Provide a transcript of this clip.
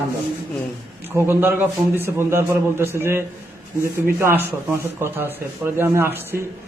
খোকন দারোগা ফোন দিচ্ছে, ফোন দেওয়ার পরে বলতেছে যে তুমি তো আসো, তোমার সাথে কথা আছে। পরে দিয়ে আমি আসছি।